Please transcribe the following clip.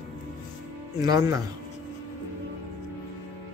Nonna.